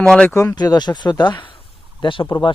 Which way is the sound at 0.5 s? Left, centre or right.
Left.